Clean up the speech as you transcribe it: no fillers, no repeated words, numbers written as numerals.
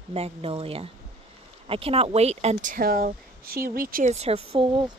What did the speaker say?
Magnolia. I cannot wait until she reaches her full